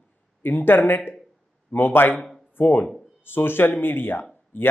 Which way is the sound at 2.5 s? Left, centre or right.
Left.